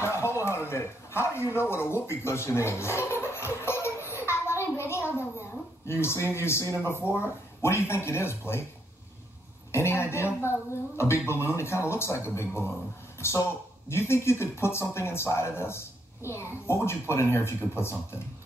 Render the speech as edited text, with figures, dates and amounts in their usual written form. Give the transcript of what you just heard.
Now, hold on a minute. How do you know what a whoopee cushion is? I watched videos of them. You've seen them before? What do you think it is, Blake? Any idea? A big balloon. A big balloon? It kind of looks like a big balloon. So, do you think you could put something inside of this? Yes. What would you put in here if you could put something?